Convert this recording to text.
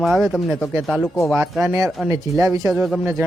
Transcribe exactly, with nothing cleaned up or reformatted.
આવે તમને તો કે તાલુકો વાંકાનેર અને જિલ્લા વિશે જો તમને.